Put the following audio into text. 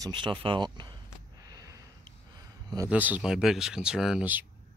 Some stuff out. This is my biggest concern, is